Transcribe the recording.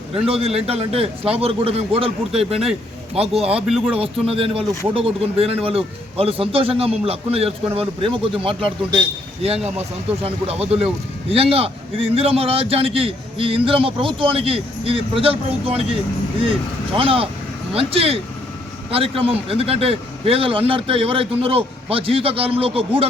రెండోది లెంటల్ అంటే స్లాబ్ వరకు కూడా మేము గోడలు పూర్తి అయిపోయినాయి, మాకు ఆ బిల్లు కూడా వస్తున్నది అని వాళ్ళు ఫోటో కొట్టుకొని పోయినని వాళ్ళు సంతోషంగా మమ్మల్ని హక్కున చేర్చుకొని వాళ్ళు ప్రేమ కొద్ది మాట్లాడుతుంటే నిజంగా మా సంతోషానికి కూడా అవధులేవు. నిజంగా ఇది ఇందిరమ్మ రాజ్యానికి, ఈ ఇందిరమ్మ ప్రభుత్వానికి, ఇది ప్రజల ప్రభుత్వానికి ఇది చాలా మంచి కార్యక్రమం. ఎందుకంటే పేదలు అన్నర్తే ఎవరైతే ఉన్నారో మా జీవితకాలంలో ఒక గూడు.